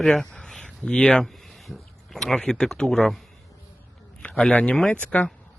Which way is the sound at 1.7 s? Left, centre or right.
Centre.